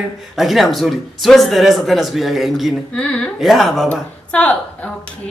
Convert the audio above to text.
Lakini I'm sorry. Siwezi teresa tena siku ya ingine. Yeah, baba. So, okay.